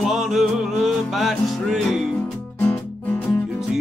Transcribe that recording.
Wondered about your tree. Your